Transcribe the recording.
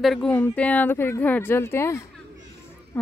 इधर घूमते हैं तो फिर घर चलते हैं।